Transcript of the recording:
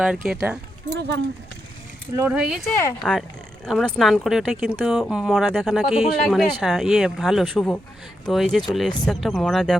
আর কি এটা। পুরো লোড হয়ে গেছে। আর আমরা স্নান করে ওটাই কিন্তু মরা দেখা নাকি মানে ইয়ে ভালো শুভ। তো এই যে চলে এসেছে একটা মরা।